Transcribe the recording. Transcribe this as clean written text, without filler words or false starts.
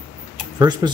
First position.